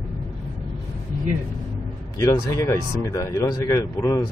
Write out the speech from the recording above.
이게 이런 세계가 있습니다. 이런 세계를 모르는.